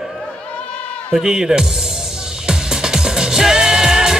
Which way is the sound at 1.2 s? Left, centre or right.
Right.